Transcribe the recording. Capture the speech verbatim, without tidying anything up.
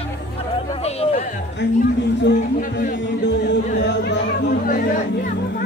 Anh đi xuống tay đô.